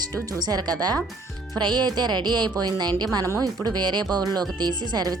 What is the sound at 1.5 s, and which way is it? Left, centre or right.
Speech, right.